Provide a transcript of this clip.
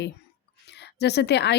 जसं ते आई.